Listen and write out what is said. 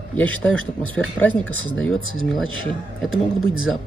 Я считаю, что атмосфера праздника создается из мелочей. Это могут быть запахи.